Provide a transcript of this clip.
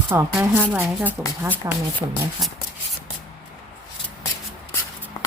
ขอไพ่5ใบให้กับสุขภาพชาวเมถุนด้วยค่ะ